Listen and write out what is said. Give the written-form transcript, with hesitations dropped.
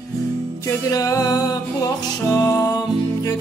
Gedirəm bu axşam.